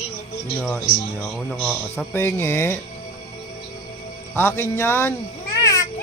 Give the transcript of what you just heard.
Kinain niya. O, nakakasa. Penge. Akin yan.